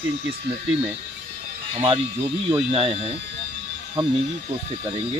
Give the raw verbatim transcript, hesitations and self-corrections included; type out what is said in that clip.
इनकी स्मृति में हमारी जो भी योजनाएं हैं हम निजी कोष से करेंगे।